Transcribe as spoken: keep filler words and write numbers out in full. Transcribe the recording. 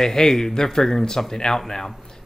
Hey, they're figuring something out now.